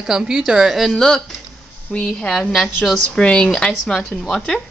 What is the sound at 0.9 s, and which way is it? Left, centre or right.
Speech, centre.